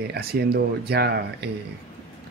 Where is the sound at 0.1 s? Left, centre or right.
Right.